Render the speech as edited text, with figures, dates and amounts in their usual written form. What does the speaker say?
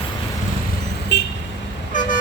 (no speech)